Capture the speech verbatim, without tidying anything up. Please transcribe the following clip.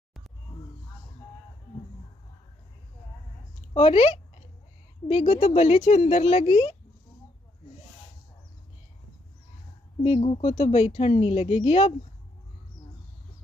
अरे बीगू तो बड़ी सुंदर लगी। बीगू को तो बैठन नहीं लगेगी अब।